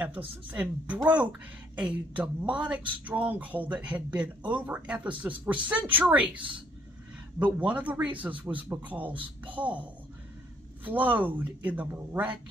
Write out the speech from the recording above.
Ephesus and broke a demonic stronghold that had been over Ephesus for centuries. But one of the reasons was because Paul flowed in the miraculous.